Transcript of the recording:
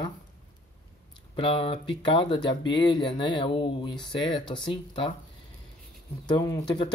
Para picada de abelha, né, ou inseto assim, tá? Então teve até